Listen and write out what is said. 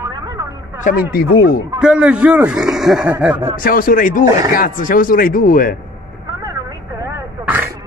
Siamo in TV. Te lo giuro. Siamo su Rai 2, cazzo, siamo su Rai 2. Ma a me non mi interessa.